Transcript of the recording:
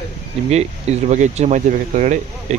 ನಿಮಗೆ ಇದ್ರ ಬಗ್ಗೆ ಹೆಚ್ಚಿನ ಮಾಹಿತಿ ಬೇಕಾದ್ರೆ ಕೆಳಗಡೆ.